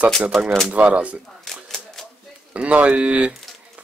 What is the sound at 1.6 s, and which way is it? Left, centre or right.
Typewriter, centre.